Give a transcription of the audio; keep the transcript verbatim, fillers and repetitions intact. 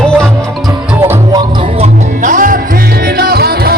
วงรวมห่วงตวงนาทีนา